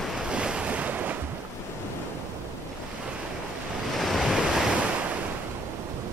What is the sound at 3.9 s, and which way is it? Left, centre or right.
Waves, centre.